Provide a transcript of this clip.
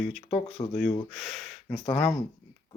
TikTok, создаю Instagram.